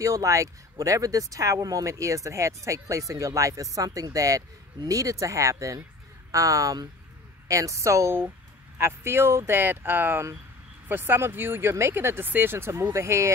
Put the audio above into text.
Feel like whatever this tower moment is that had to take place in your life is something that needed to happen. And so I feel that for some of you, you're making a decision to move ahead.